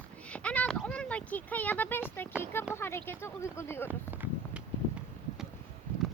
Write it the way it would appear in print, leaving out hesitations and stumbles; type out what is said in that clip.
En az 10 dakika ya da 5 dakika bu hareketi uyguluyoruz.